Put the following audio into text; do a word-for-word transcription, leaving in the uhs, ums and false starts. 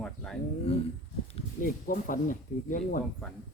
วดหลาย อืม เลขความฝันเนี่ยถือเลี้ยงงวด ความฝัน